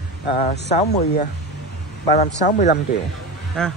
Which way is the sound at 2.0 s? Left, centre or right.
Left.